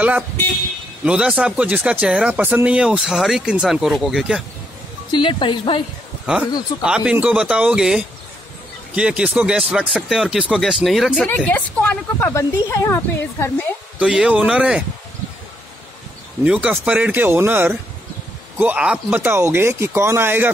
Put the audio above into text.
कल आप लोधा साहब को जिसका चेहरा पसंद नहीं है उस हर एक इंसान को रोकोगे क्या? चिल्लेट परेश भाई। हाँ, आप इनको बताओगे कि ये किसको गेस्ट रख सकते हैं और किसको गेस्ट नहीं रख सकते? गेस्ट को आने को पाबंदी है यहाँ पे इस घर में। तो ये ओनर है, न्यू कफ परेड के ओनर को आप बताओगे कि कौन आएगा।